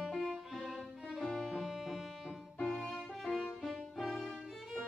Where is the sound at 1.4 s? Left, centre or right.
Centre.